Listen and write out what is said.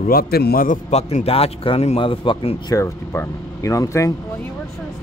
Corrupted motherfucking Dodge County motherfucking Sheriff's Department. You know what I'm saying? Well, he works for the